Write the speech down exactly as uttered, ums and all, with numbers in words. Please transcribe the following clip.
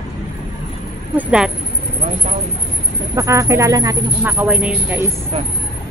Who's that? Maraming tao. Baka kilala natin yung kumakaway na yun, guys. Saan?